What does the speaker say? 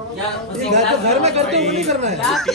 ये जो घर में करते हो वो नहीं करना है।